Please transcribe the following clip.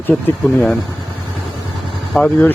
Ettik bunu yani. Hadi görüşürüz.